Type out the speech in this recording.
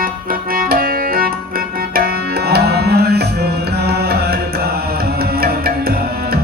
আমার সোনার বাংলা।